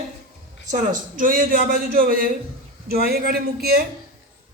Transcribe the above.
સરસ. જોઈએ, જો આ બાજુ જો, જો અહીંયા ગાડી મૂકીએ.